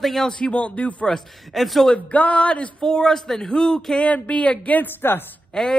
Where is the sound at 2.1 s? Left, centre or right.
Left.